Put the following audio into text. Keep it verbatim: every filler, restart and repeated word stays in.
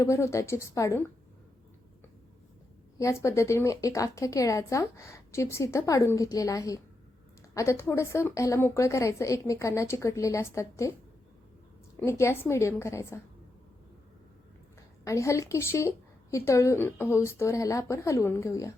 बरोबर होता चिप्स पाडून. याच पद्धतीने मी एक अख्ख्या केळाचा चिप्स इथं पाडून घेतलेला आहे. आता थोडंसं ह्याला मोकळं करायचं, एकमेकांना चिकटलेले असतात ते, आणि गॅस मिडियम करायचा आणि हलकीशी ही तळून होऊस्तोवर ह्याला आपण हलवून घेऊया.